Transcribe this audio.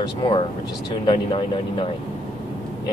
more, which is $299.99.